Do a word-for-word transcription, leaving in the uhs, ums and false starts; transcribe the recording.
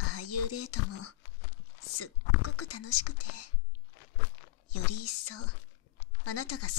ああいうデートもすっごく楽しくて、より一層あなたが。